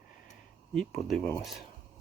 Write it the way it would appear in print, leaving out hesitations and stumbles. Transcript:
І подивимось.